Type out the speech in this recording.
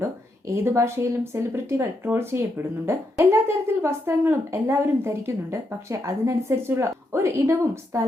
ഏതു ഭാഷയിലും സെലിബ്രിറ്റികൾ ട്രോൾ ചെയ്യപ്പെടുന്നുണ്ട്. എല്ലാ തരത്തിൽ വസ്ത്രങ്ങളും എല്ലാവരും ധരിക്കുന്നുണ്ട്. പക്ഷെ അതിനനുസരിച്ചുള്ള ഒരു ഇടവും സ്ഥലവും.